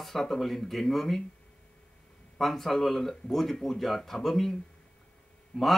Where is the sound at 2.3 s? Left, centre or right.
Centre.